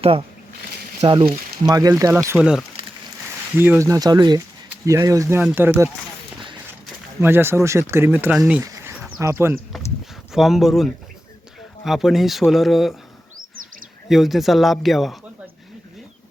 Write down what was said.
आता चालू मागेल त्याला सोलर ही योजना चालू आहे. या योजनेअंतर्गत माझ्या सर्व शेतकरी मित्रांनी आपण फॉर्म भरून आपण ही सोलर योजनेचा लाभ घ्यावा.